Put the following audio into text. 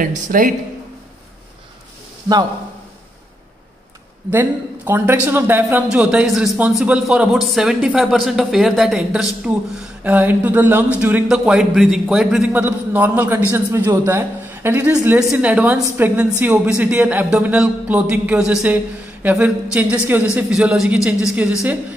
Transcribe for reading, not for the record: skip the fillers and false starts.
Right? Now then contraction of diaphragm जो होता है is responsible for about 75% of air that enters into the lungs during the quiet breathing. Quiet breathing मतलब normal conditions में जो होता है, and it is less in advance pregnancy, obesity and abdominal clothing की वजह से या फिर चेंजेस की वजह से, फिजियोलॉजी की चेंजेस की वजह से।